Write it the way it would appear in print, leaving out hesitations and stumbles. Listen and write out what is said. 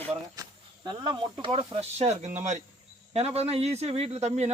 பாருங்க, நல்லா மொட்டு கூட ஃப்ரெஷ்ஷாக இருக்குது இந்த மாதிரி. ஏன்னா பார்த்தீங்கன்னா ஈஸியாக வீட்டில் தம்பி என்ன.